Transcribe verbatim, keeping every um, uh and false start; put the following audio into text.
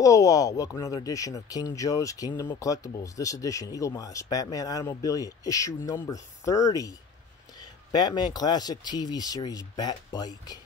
Hello all, welcome to another edition of King Joe's Kingdom of Collectibles. This edition, Eaglemoss, Batman Automobilia, issue number thirty. Batman Classic T V Series Bat Bike.